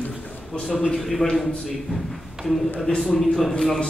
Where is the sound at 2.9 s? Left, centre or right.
Left.